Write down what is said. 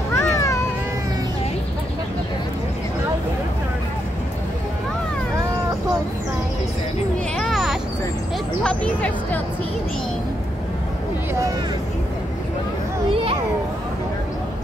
Hi. Hi. Yeah, the puppies are still teething. Yes. Yes.